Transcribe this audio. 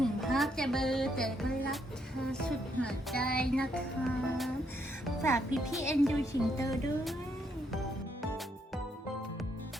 ถึงภาพจะเบลอแต่ก็รักเธอสุดหัวใจนะคะ ฝากพี่พี่ๆเอ็นดูสิงโตด้วย